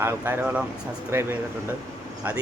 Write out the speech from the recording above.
ആൾക്കാരോളം subscribe ചെയ്തിട്ടുണ്ട്. അത്.